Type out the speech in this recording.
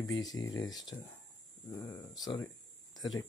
BC resistor, sorry, the.